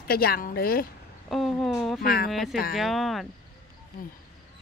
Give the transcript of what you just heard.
กระยังเด้ โอ้โห ฝีมือสุดยอด